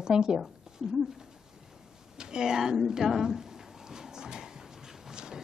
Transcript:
Thank you. And.